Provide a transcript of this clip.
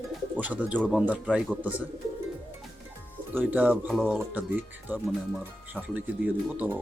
ওর সাথে জোড় বান্ধার ট্রাই করতেছে। তো এটা ভালো একটা দিক, তার মানে আমার শাশুড়িকে দিয়ে দিব। তো।